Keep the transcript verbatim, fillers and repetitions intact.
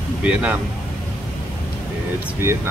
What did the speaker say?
Vietnam. It's Vietnam.